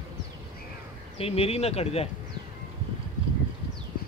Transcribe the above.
कहीं मेरी ना कट जाए।